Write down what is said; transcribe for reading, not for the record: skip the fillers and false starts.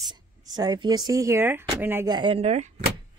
So if you see here, when I got under,